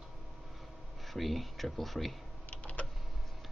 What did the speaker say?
3 333.